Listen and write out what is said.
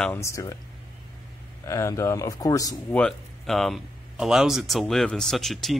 Sounds to it. And of course, what allows it to live in such a teeny